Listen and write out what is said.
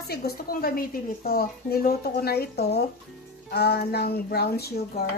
Kasi gusto kong gamitin ito. Niluto ko na ito ng brown sugar.